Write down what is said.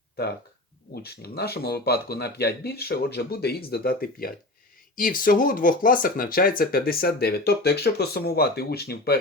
Так, учнів. В нашому випадку на 5 більше, отже, буде х додати 5. І всього у двох класах навчається 59. Тобто, якщо просумувати учнів.